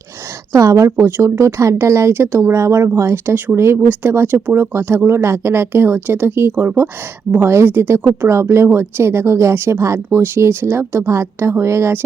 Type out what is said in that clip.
তো আমার প্রচণ্ড ঠান্ডা লাগছে, তোমরা আমার ভয়েসটা শুনেই বুঝতে পারছো পুরো কথাগুলো নাকে নাকে হচ্ছে। তো কী করব, ভয়েস দিতে খুব প্রবলেম হচ্ছে। দেখো গ্যাসে ভাত বসিয়েছিলাম, তো ভাতটা হয়ে গেছে।